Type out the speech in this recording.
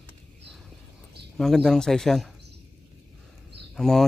Maganda ng size yan. Come on.